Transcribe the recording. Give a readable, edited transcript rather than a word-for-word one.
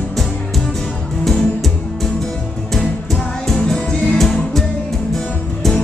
Wipe your tears away.